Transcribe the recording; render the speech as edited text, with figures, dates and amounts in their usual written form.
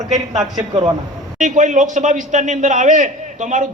કઈ રીતના આક્ષેપ કરવાના? કોઈ લોકસભા વિસ્તારની અંદર આવે તો અમારું.